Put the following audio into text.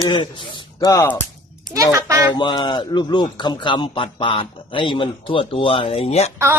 ก็ เนี่ยค่ะปลา เราเอามาลูบๆคำๆปาดๆให้มันทั่วตัวอะไรอย่างเงี้ย อ๋อ